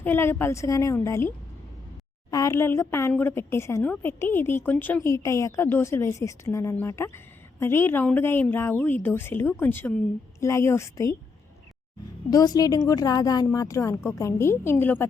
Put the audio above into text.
ఇలాగే పలచగానే ఉండాలి. ప్యారలల్గా ప్యాన్ కూడా పెట్టేశాను. పెట్టి ఇది కొంచెం హీట్ అయ్యాక దోశలు వేసేస్తున్నాను అనమాట. మరీ రౌండ్గా ఏం రావు ఈ దోశలు, కొంచెం ఇలాగే వస్తాయి. దోశలు వేయడం కూడా రాదా అని మాత్రం అనుకోకండి. ఇందులో.